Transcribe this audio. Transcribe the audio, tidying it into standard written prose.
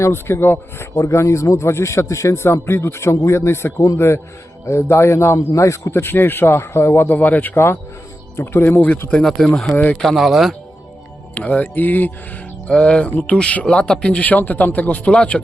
Ludzkiego organizmu. 20 tysięcy amplitud w ciągu jednej sekundy daje nam najskuteczniejsza ładowareczka, o której mówię tutaj na tym kanale. I no to już lata 50. tamtego stulecia.